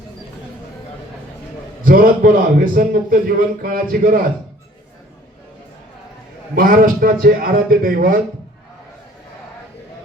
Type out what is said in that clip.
जोरात बोला, व्यसनमुक्त जीवन काळाची गरज. महाराष्ट्राचे आराध्य दैवत.